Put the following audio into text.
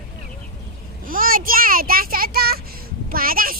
म चाहिँ हेर्दा त।